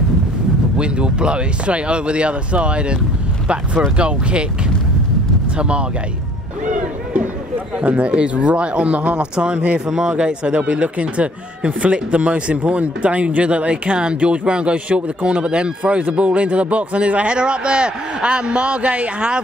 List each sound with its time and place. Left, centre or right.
0.7 s speech: right
5.6 s speech: right
7.8 s speech: right